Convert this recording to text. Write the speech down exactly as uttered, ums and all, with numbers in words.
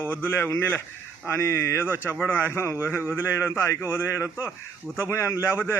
వద్దులే ఉన్నిలే అని ఏదో చెప్పడం, ఆయన వదిలేయడంతో, ఐక వదిలేయడంతో ఉత్తపుణ్యాన్ని లేకపోతే.